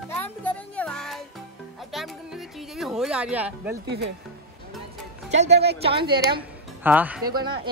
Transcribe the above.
Attempt करेंगे भाई, attempt करने से चीजें भी हो जा रही है गलती से। चल तेरे को एक चांस दे रहे हैं हम। हाँ। तेरे को ना।